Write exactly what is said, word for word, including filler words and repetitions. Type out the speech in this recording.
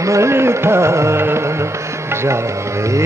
मलता जाए।